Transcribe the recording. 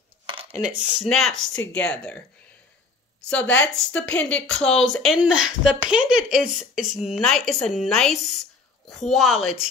And it snaps together. So that's the pendant closed. And the pendant is nice. It's a nice quality.